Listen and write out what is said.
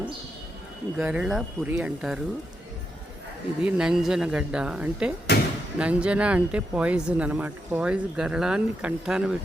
గరళపురి అంటారు. ఇది నంజనగడ్డ అంటే, నంజన అంటే పాయిజన్ అనమాట. పాయిజన్ గరళాన్ని కంఠాన.